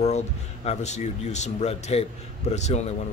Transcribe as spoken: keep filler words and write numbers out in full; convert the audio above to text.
World. Obviously, you'd use some red tape, but it's the only one.